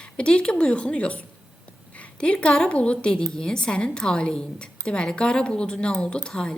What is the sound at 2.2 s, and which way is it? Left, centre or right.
A woman's voice, centre.